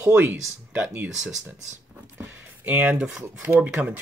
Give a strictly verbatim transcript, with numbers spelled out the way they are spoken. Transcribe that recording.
Employees that need assistance. And the floor becoming